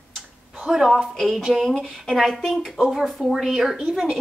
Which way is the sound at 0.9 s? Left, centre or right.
Centre.